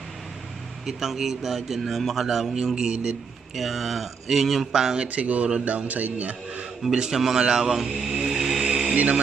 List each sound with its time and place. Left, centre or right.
0.8 s a man's voice: centre
2.5 s a man's voice: centre
3.5 s speech: centre
4.9 s a man's voice: right
7.0 s a man's voice: centre
8.6 s a sound: centre